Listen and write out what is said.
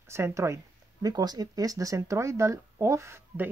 centroid because it is the centroidal of the